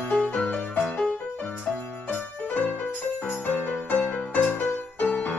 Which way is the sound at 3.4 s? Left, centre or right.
Left.